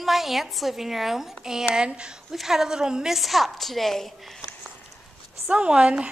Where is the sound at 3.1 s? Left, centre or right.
Centre.